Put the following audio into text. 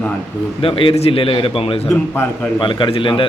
40. ഇത് ഏത് ജില്ലയിലെ വരും നമ്മൾ? ഇതും പാലക്കാട്. പാലക്കാട് ജില്ലേന്റെ.